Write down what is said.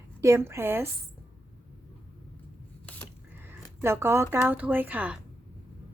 The Empress แล้วก็9ถ้วยค่ะ